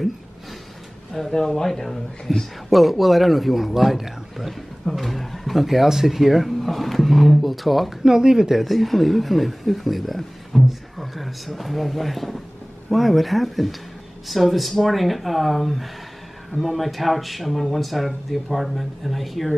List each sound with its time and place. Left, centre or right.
1.3 s speech: centre
2.7 s a man's voice: centre
8.0 s speech: right
8.5 s a man's voice: centre